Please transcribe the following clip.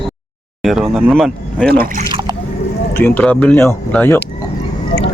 Meron na naman. Ayan oh. Ito yung travel niya oh. Layo.